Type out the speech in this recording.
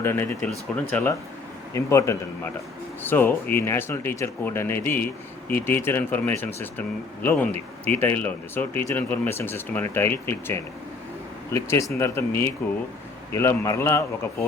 అనేది తెలుసుకోవడం చాలా ఇంపార్టెంట్ అనమాట. సో ఈ national teacher code అనేది ఈ టీచర్ ఇన్ఫర్మేషన్ సిస్టంలో ఉంది, ఈ టైల్లో ఉంది. So teacher information system అనే టైల్ క్లిక్ చేయండి. క్లిక్ చేసిన తర్వాత మీకు ఇలా మరలా ఒక 4